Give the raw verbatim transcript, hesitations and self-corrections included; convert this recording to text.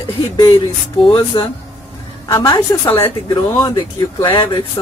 Ribeiro e esposa, a Márcia Salete Gronde e o Kleber, que são